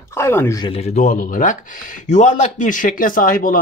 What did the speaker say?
Hayvan hücreleri doğal olarak. Yuvarlak bir şekle sahip olan